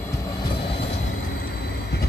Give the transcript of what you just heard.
(no speech)